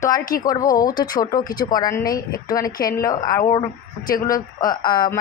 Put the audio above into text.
তো আর কি করবো, ও তো ছোটো, কিছু করার নেই, একটুখানি খেয়ে নিলো। আর ওর যেগুলো।